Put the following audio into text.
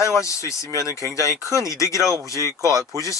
사용하실 수 있으면 굉장히 큰 이득이라고 보실